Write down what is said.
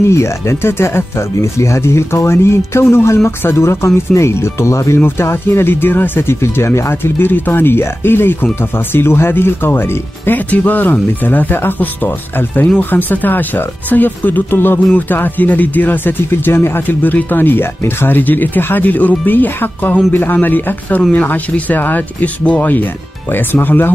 لن تتأثر بمثل هذه القوانين، كونها المقصد رقم 2 للطلاب المبتعثين للدراسة في الجامعات البريطانية. إليكم تفاصيل هذه القوانين. اعتبارا من 3 أغسطس 2015 سيفقد الطلاب المبتعثين للدراسة في الجامعات البريطانية من خارج الاتحاد الأوروبي حقهم بالعمل أكثر من 10 ساعات أسبوعيا، ويسمح لهم.